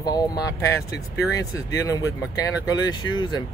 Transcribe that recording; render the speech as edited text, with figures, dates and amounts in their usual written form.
All my past experiences dealing with mechanical issues and